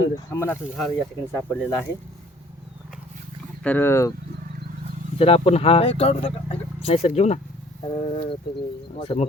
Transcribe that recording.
हमनाचं झाड या ठिकाणी सापडलेलं आहे. तर जर आपण हा नाही सर, घेऊ ना. सर मग.